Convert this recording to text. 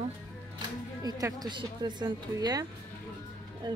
I tak to się prezentuje.